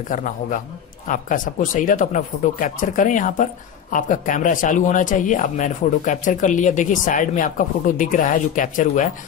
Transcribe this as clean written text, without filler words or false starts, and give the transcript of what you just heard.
करना होगा। आपका सब कुछ सही रहा तो अपना फोटो कैप्चर करें। यहाँ पर आपका कैमरा चालू होना चाहिए। अब मैंने फोटो कैप्चर कर लिया। देखिए साइड में आपका फोटो दिख रहा है जो कैप्चर हुआ है।